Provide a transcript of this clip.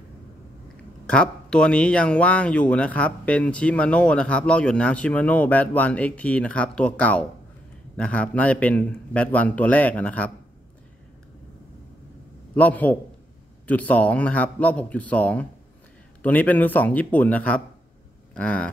ครับตัวนี้ยังว่างอยู่นะครับเป็นชิมาโน่นะครับรอกหยดน้ำชิมาโน่แบทวัน XT นะครับตัวเก่า นะครับน่าจะเป็นแบทวันตัวแรกนะครับ รอบ 6.2 นะครับรอบ 6.2 ตัวนี้เป็นมือสองญี่ปุ่นนะครับ